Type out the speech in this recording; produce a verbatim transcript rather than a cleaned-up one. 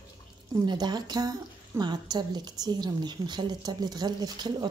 وبندعكها مع التبلة كتير منيح، بنخلي التبلة تغلف كل.